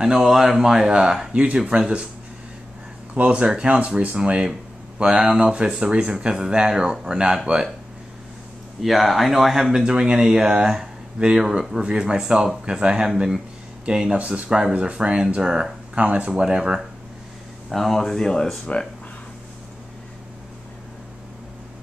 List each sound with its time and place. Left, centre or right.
0.0 s speech: centre
3.2 s speech: right
4.2 s speech: centre
8.8 s speech: centre
9.8 s speech: centre
14.1 s speech: right
16.0 s speech: right
16.3 s speech: centre
17.6 s speech: centre
18.7 s speech: left